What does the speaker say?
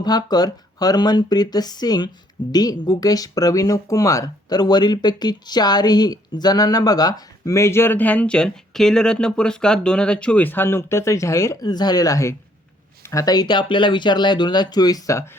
भाकर, हरमनप्रीत सिंग, डी गुकेश प्रवीण कुमार. तर वरीलपैकी चारही जणांना बघा मेजर ध्यानचंद खेलरत्न पुरस्कार 2024 हा नुकताच जाहीर झालेला आहे. आता इथे आपल्याला विचारला आहे 2024चा.